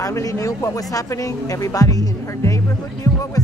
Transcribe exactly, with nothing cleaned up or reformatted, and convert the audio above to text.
Family knew what was happening. Everybody in her neighborhood knew what was